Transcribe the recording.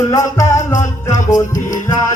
লতা লজ্জাবতী।